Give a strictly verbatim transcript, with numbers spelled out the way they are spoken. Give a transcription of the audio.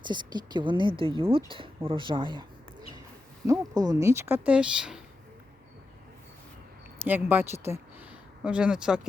Це скільки вони дають урожаю. Ну, полуничка теж, як бачите, вже почала.